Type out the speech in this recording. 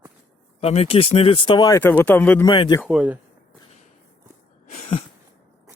Там якісь не відставайте, бо там ведмеді ходять.